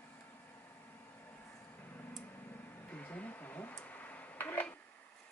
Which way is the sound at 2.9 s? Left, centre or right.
Left.